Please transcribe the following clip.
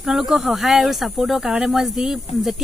আপোনালোকৰ সহায় আৰু ছাপৰ্টৰ কাৰণে মই যেতিয়া।